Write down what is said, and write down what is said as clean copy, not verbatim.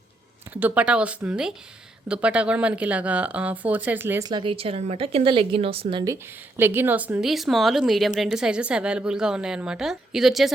దుప్పటా వస్తుంది. దుప్పటా కూడా మనకి ఇలాగా ఫోర్ సైడ్స్ లేస్ లాగా ఇచ్చారనమాట. కింద లెగ్గిన్ వస్తుందండి. లెగ్గిన్ వస్తుంది. స్మాల్, మీడియం రెండు సైజెస్ అవైలబుల్గా ఉన్నాయన్నమాట. ఇది వచ్చేసి.